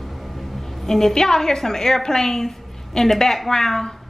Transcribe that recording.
And if y'all hear some airplanes in the background,